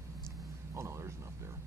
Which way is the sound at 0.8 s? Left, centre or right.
Right.